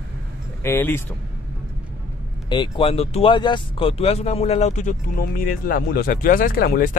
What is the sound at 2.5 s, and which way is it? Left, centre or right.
Speech, centre.